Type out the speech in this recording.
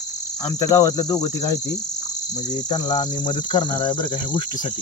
आमच्या गावातल्या दोघं तिघं आहे ती, म्हणजे त्यांना आम्ही मदत करणार आहे बरं का ह्या गोष्टीसाठी.